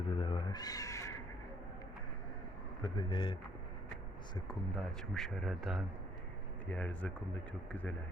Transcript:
Burada da var. Böyle zakum da açmış aradan. Diğer zakum da çok güzel.